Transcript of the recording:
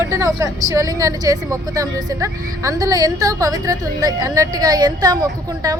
ఒడ్డున ఒక శివలింగాన్ని చేసి మొక్కుతాం చూసిండ్రా, అందులో ఎంతో పవిత్రత ఉంది అన్నట్టుగా ఎంత మొక్కుకుంటామో.